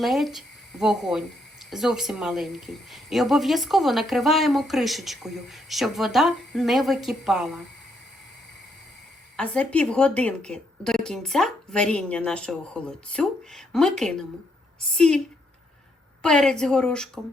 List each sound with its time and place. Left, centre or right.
0.0 s speech: centre
9.3 s speech: centre
16.2 s speech: centre